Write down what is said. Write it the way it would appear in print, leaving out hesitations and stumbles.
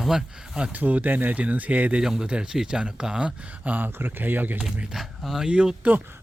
두 대 내지는 세 대 정도 될 수 있지 않을까 그렇게 여겨집니다. 이웃도.